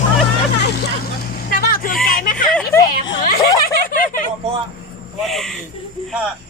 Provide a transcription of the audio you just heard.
แต่บอกถือใจไหมคะนี่แถมเหรอ เพราะว่าตรงนี้ถ้า